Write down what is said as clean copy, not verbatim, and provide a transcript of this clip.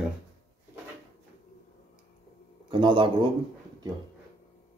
Canal da Globo, aqui, ó.